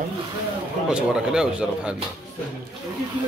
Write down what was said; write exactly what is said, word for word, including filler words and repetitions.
وتورك عليها وتجرب بحال.